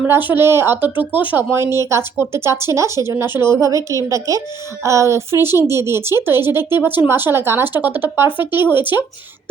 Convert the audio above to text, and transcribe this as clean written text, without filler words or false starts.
আমরা আসলে অতটুকু সময় নিয়ে কাজ করতে চাচ্ছি না, সেজন্য আসলে ওইভাবে ক্রিমটাকে ফিনিশিং দিয়ে দিয়েছি। তো এই যে দেখতেই পাচ্ছেন মাশাআল্লাহ গানাশটা কতটা পারফেক্টলি হয়েছে।